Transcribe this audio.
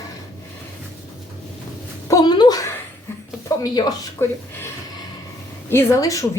Помну помйошкою і залишу.